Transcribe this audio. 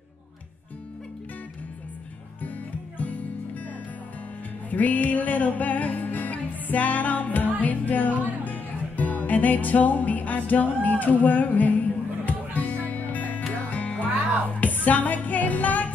Three little birds sat on my window, and they told me I don't need to worry. Wow. Summer came like